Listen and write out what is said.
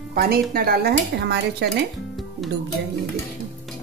पानी इतना डालना है कि हमारे चने डूब जाएंगे। देखिए।